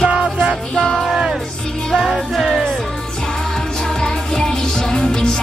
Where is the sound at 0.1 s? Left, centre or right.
Centre.